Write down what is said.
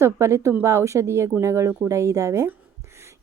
ಸೊಪ್ಪಲ್ಲಿ ತುಂಬ ಔಷಧೀಯ ಗುಣಗಳು ಕೂಡ ಇದ್ದಾವೆ.